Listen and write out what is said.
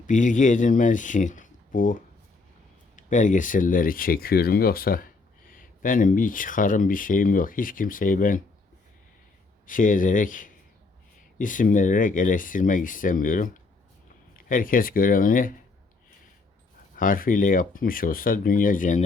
Bilgi edinmeniz için bu belgeselleri çekiyorum. Yoksa benim bir çıkarım, bir şeyim yok. Hiç kimseyi ben şey ederek, isim vererek eleştirmek istemiyorum. Herkes görevini harfiyle yapmış olsa dünya cennet.